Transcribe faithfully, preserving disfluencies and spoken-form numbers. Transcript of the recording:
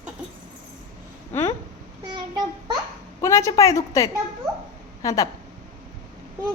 हं? कुणाचे पाय दुखतायत? हा, दाब.